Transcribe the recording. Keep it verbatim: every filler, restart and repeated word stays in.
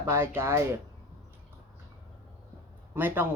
บายใจ ไม่ต้อง